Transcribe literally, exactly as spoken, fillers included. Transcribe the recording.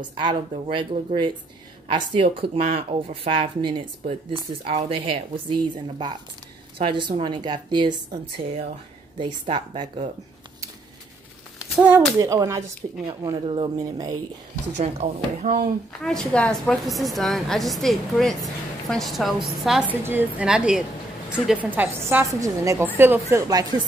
Was out of the regular grits. I still cook mine over five minutes, but this is all they had was these in the box. So I just went on and got this until they stocked back up. So that was it. Oh, and I just picked me up one of the little Minute Maid to drink on the way home. All right, you guys, breakfast is done. I just did grits, French toast, sausages, and I did two different types of sausages, and they go Philip, Philip like his.